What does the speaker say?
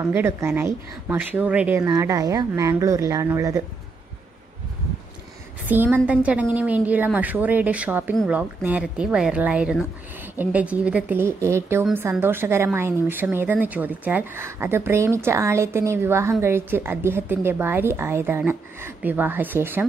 പങ്കെടുക്കാനായി മഷൂറയുടെ നാടായ മാംഗ്ലൂരിലാണുള്ളത്. സീമന്തം ചടങ്ങിന് വേണ്ടിയുള്ള മഷൂറയുടെ ഷോപ്പിംഗ് വ്ളോഗ് നേരത്തെ വൈറലായിരുന്നു. എന്റെ ജീവിതത്തിലെ ഏറ്റവും സന്തോഷകരമായ നിമിഷം ഏതെന്ന് ചോദിച്ചാൽ അത് പ്രേമിച്ച ആളെ തന്നെ വിവാഹം കഴിച്ച് അദ്ദേഹത്തിന്റെ ഭാര്യ ആയതാണ്. വിവാഹശേഷം.